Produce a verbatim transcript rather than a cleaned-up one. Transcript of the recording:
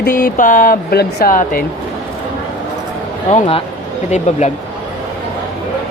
Pwede ipa-vlog sa atin? Oo nga, pwede ipa-vlog.